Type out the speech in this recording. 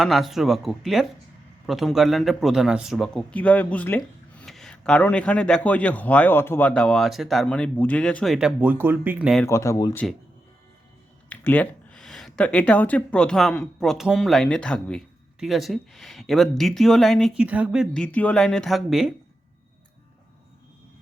আশ্রয়বাক্য। Clear? প্রথম লাইনটা প্রধান আশ্রয়বাক্য। কীভাবে বুঝলে? কারণ এখানে দেখো, ওই যে হয় অথবা দেওয়া আছে, তার মানে বুঝে গেছো এটা বৈকল্পিক ন্যায়ের কথা বলছে। ক্লিয়ার? তো এটা হচ্ছে প্রথম প্রথম লাইনে থাকবে, ঠিক আছে? এবার দ্বিতীয় লাইনে কি থাকবে? দ্বিতীয় লাইনে থাকবে।